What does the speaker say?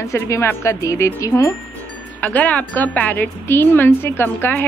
Answer भी मैं आपका दे देती हूँ। अगर आपका पैरट 3 मंथ से कम का है।